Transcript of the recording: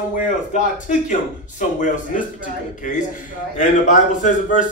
Somewhere else. God took him somewhere else in this particular case. Right. And the Bible says in verse